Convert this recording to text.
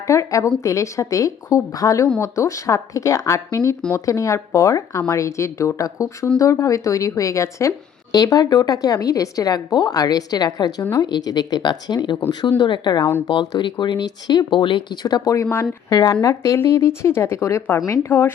Butter এবং তেলের সাথে খুব ভালো মতো 7 থেকে 8 মিনিট মথে নেওয়ার পর আমার এই যে ডোটা খুব সুন্দরভাবে তৈরি হয়ে গেছে। এবার ডোটাকে আমি রেস্টে রাখবো। আর রেস্টে রাখার জন্য এই যে দেখতে পাচ্ছেন এরকম সুন্দর একটা রাউন্ড বল তৈরি করে নিচ্ছি। বলে কিছুটা পরিমাণ রান্নার তেল দিয়ে দিচ্ছি যাতে করে ফার্মেন্ট হওয়ার